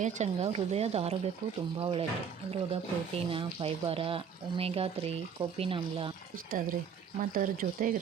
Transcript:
ಚಂಗ ಹೃದಯದ ಆರೋಗ್ಯಕ್ಕೂ ತುಂಬ ಒಳ್ಳೇದು. ಇದ್ರೊಳಗೆ ಪ್ರೋಟೀನ, ಫೈಬರ, ಒಮೆಗಾ 3 ಕೊಬ್ಬಿನಾಮ್ಲ ಇರ್ತದ್ರಿ. ಮತ್ತು ಅದ್ರ ಜೊತೆಗೆ.